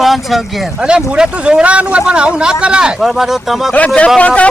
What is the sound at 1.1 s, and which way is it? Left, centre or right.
Speech, centre.